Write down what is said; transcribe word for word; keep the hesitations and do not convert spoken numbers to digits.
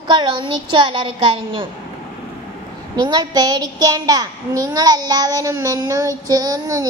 ഒന്നിച്ചു അലറിക്കരഞ്ഞു. നിങ്ങൾ പേടിക്കേണ്ട, നിങ്ങളെല്ലാവരും എന്നോട് ചേർന്നു.